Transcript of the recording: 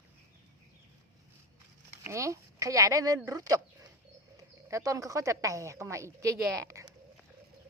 นี่ขยายได้ไม่รู้จบ แล้วต้นเขาก็จะแตกออกมาอีกเยอะแยะ